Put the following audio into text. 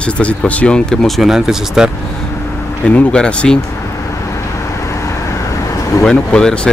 Esta situación, qué emocionante es estar en un lugar así. Y bueno, poder ser.